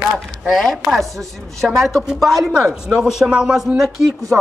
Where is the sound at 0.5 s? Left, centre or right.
Centre.